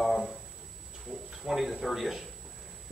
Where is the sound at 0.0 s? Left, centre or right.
Centre.